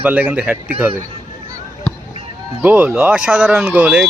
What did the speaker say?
পারলে কিন্তু হ্যাটট্রিক হবে। গোল, অসাধারণ গোল। এই।